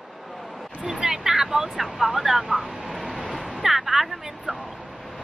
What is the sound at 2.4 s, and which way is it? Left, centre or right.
Vehicle, centre.